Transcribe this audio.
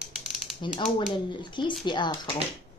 من أول الكيس لاخره.